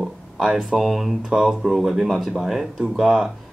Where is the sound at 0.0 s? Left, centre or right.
Centre.